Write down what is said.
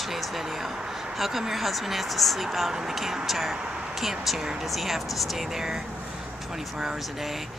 Today's video. How come your husband has to sleep out in the camp chair? Does he have to stay there 24 hours a day?